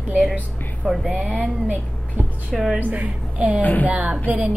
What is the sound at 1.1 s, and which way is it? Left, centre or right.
Speech, right.